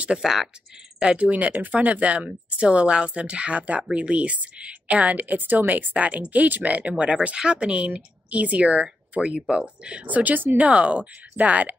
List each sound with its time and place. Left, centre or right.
0.2 s speech: centre
1.1 s a woman's voice: right
10.6 s a woman's voice: right